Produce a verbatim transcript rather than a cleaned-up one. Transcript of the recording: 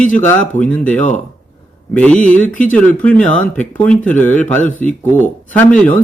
퀴즈가 보이는데요. 매일 퀴즈를 풀면 백 포인트를 받을 수 있고 삼 일 연속